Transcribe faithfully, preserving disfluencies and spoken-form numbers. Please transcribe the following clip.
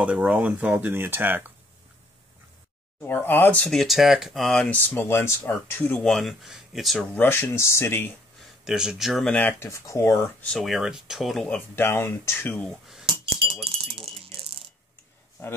They were all involved in the attack. So our odds for the attack on Smolensk are two to one. It's a Russian city. There's a German active corps, so we are at a total of down two. So let's see what we get. That